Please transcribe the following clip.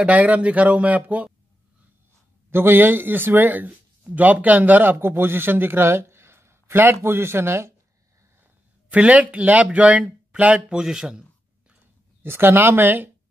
Diagram दिखा रहा हूं मैं आपको। देखो ये इस जॉब के अंदर आपको पोजीशन दिख रहा है, फ्लैट पोजीशन है, fillet lap joint flat position इसका नाम है।